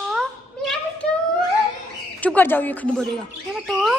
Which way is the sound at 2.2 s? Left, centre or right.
Centre.